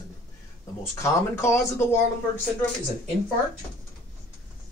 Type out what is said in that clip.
The most common cause of the Wallenberg syndrome is an infarct.